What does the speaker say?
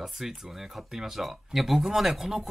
スイーツをね、買ってみました。いや、僕もね、この子